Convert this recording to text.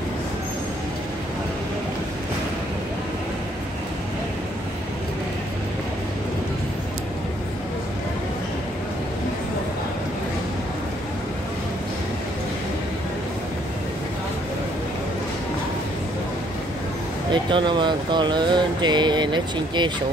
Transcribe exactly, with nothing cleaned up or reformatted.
Để cho nó mà to lớn thì lấy xin chế số.